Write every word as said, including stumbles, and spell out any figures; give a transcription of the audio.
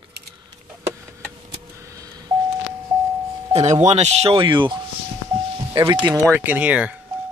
And I wanna show you everything working here.